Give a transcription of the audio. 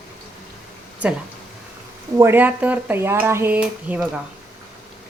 चला, वड्या तर तयार आहेत. हे बघा.